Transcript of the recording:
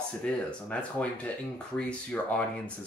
It is, and that's going to increase your audience's